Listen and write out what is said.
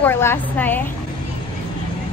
Last night.